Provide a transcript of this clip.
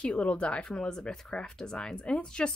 Cute little die from Elizabeth Craft Designs, and it's just